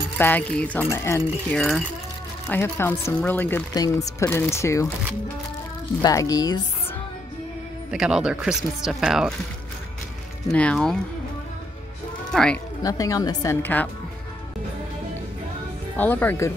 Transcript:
Baggies on the end here. I have found some really good things put into baggies. They got all their Christmas stuff out now. All right, nothing on this end cap. All of our good.